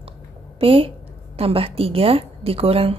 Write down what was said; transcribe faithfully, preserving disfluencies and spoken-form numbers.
P tambah tiga dikurang.